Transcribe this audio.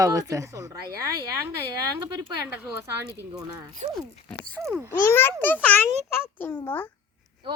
திங்க சொல்றா. ஏன் ஏங்க எங்க பெரியப்பா ஏன்டா சாணி திங்கோன? நீ மட்டும் சாணி தான் திம்போ.